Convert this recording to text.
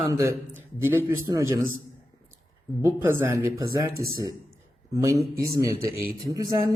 Anda Dilek Üstün hocamız bu pazar ve pazartesi İzmir'de eğitim düzenliyor.